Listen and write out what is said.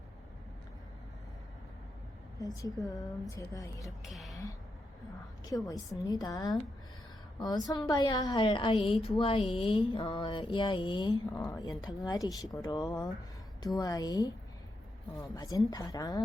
자, 지금 제가 이렇게 키우고 있습니다. 손봐야 할 아이 두 아이, 이 아이 연탄가리식으로 두 아이 마젠타랑.